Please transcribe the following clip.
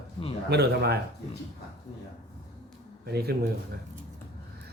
อืม ไม่โดนทำลายเหรอ อันนี้ขึ้นมือก่อนนะ